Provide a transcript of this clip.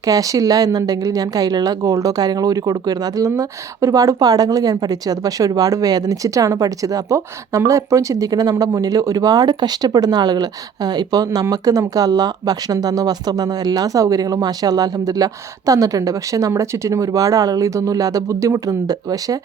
Cash ഇല്ല എന്നുണ്ടെങ്കിൽ ഞാൻ കയ്യിലുള്ള ഗോൾഡോ കാര്യങ്ങളോ ഊരി കൊടുക്കുമായിരുന്നു. അതിൽ നിന്ന് ഒരുപാട് പാഠങ്ങൾ ഞാൻ പഠിച്ചു. അത് പക്ഷേ ഒരുപാട് വേദനിച്ചിട്ടാണ് പഠിച്ചത്. അപ്പോൾ നമ്മൾ എപ്പോഴും ചിന്തിക്കേണ്ടത് നമ്മുടെ മുന്നിൽ ഒരുപാട് കഷ്ടപ്പെടുന്ന ആളുകൾ, ഇപ്പോൾ നമുക്ക് അള്ളാഹ് ഭക്ഷണം തന്നു, വസ്ത്രം തന്നു, എല്ലാ സൗകര്യങ്ങളും മാഷാ അല്ലാ അൽഹംദുലില്ലാ തന്നിട്ടുണ്ട്. പക്ഷേ നമ്മുടെ ചുറ്റിനും ഒരുപാട് ആളുകൾ ഇതൊന്നും ഇല്ലാതെ ബുദ്ധിമുട്ടുന്നുണ്ട്. പക്ഷേ.